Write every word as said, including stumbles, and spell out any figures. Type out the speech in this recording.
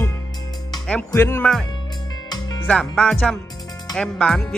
Em khuyến mại giảm ba trăm, em bán.